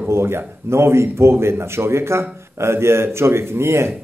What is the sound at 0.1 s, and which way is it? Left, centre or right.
Speech, right.